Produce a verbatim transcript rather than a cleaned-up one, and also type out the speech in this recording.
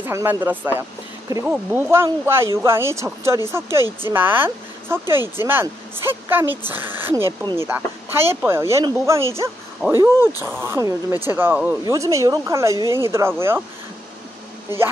잘 만들었어요. 그리고 무광과 유광이 적절히 섞여 있지만 섞여 있지만 색감이 참 예쁩니다. 다 예뻐요. 얘는 무광이죠? 어휴, 참 요즘에 제가 어, 요즘에 요런 칼라 유행이더라고요.